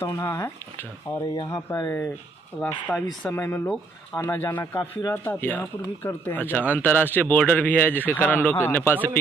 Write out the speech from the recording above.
तौना है। अच्छा। और यहाँ पर रास्ता भी इस समय में लोग आना जाना काफ़ी रहता है, तो यहाँ पर भी करते हैं। अच्छा, अंतर्राष्ट्रीय बॉर्डर भी है जिसके कारण लोग नेपाल से।